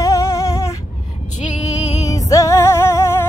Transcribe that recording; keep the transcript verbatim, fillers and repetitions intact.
Jesus.